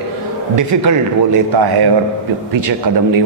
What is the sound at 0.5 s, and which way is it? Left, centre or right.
A man's voice, right.